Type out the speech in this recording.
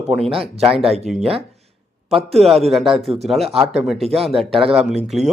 போனீங்கன்னா ஜாயிண்ட் ஆகிக்குவீங்க. 10/6/2024 ஆட்டோமேட்டிக்காக அந்த டெலிகிராம் லிங்க்லேயும்.